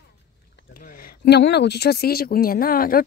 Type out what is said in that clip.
Nhúng nó cũng chỉ cho xí chứ cũng nhẹ nó.